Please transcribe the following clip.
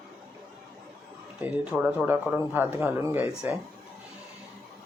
तिथे थोडा थोडा करून भात घालून घ्यायचा आहे.